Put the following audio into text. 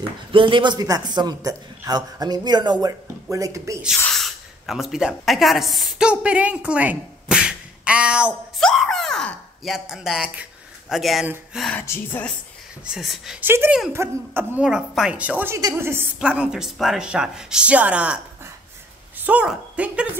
Well, they must be back somehow. I mean, we don't know where they could be. That must be them. I got a stupid inkling. Ow! Sora! Yep, I'm back. Again. Ah, Jesus. She didn't even put up more of a fight. All she did was just splat me with her splatter shot. Shut up! Sora, thank goodness.